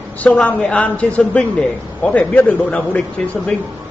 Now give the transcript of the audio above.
Sông Lam Nghệ An trên sân Vinh để có thể biết được đội nào vô địch trên sân Vinh.